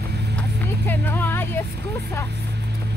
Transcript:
Así que no hay excusas.